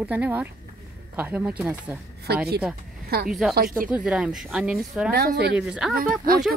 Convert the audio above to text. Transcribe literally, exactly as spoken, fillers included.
Burada ne var? Kahve makinesi. Fakir. Harika. Ha, yüz altmış dokuz liraymış. Anneniz sorarsa Ben bunu- söyleyebiliriz. Aa ben bak borcam.